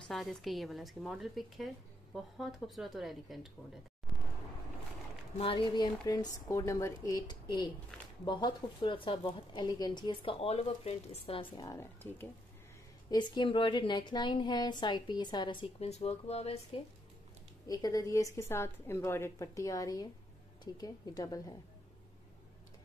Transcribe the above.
साथ इसके ये वाला इसके मॉडल पिक है, बहुत खूबसूरत और एलिगेंट कोड है। Maria VM prints code number 8A, बहुत खूबसूरत सा, बहुत एलिगेंट। ये इसका all over print इस तरह से आ रहा है, ठीक है। इसकी embroidered neck line है, साइड पे ये सारा सीक्वेंस वर्क हुआ हुआ है इसके। एक अदद ये इसके साथ एम्ब्रॉयडर्ड पट्टी आ रही है, ठीक है, ये डबल है।